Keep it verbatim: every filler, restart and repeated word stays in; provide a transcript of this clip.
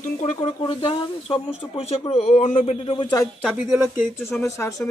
নতুন করে করে করে দেওয়া হবে, সমস্ত পরিষ্কার করে ও অন্য বেডের ওপর চাপিয়ে দিলে কেঁচো সমেত সার সমেত।